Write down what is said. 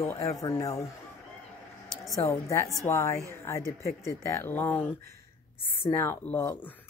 You'll ever know. So that's why I depicted that long snout look.